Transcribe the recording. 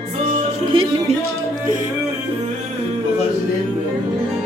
Pazarcı değil mi?